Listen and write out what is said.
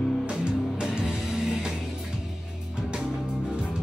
You make.